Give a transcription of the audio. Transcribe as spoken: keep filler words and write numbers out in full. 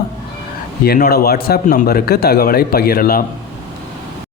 என்னோடய வாட்ஸ்அப் நம்பருக்கு தகவலை பகிரலாம்.